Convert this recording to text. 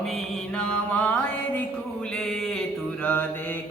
আমিনা মায়ের কুলে তোরা।